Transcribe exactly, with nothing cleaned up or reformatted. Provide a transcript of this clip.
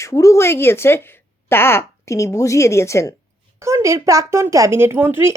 শুরু হয়ে গিয়েছে তা তিনি বুঝিয়ে দিয়েছেন। ঝাড়খণ্ডের প্রাক্তন ক্যাবিনেট মন্ত্রী।